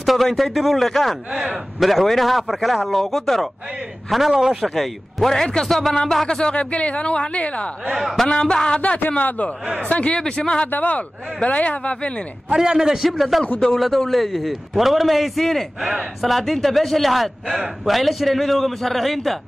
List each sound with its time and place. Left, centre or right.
0.0 s a sound: centre
0.3 s a man's voice: centre
4.4 s a man's voice: centre
4.6 s a man's voice: centre
6.2 s speech: left
6.5 s speech: left
7.8 s a man's voice: centre
8.3 s speech: centre
9.1 s speech: left
10.4 s speech: left
10.7 s speech: left
12.5 s a man's voice: centre